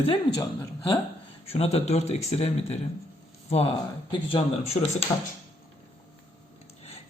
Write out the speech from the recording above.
Değil mi canlarım? Ha? Şuna da 4 eksi R mi derim? Vay. Peki canlarım, şurası kaç?